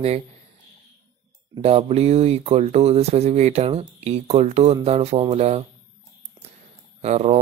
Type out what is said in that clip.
W equal to, ഇത് specific wait ആണ്, equal to എന്താണ് ഫോർമുല? റോ.